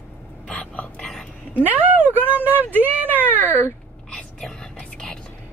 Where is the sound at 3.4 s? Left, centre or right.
Left.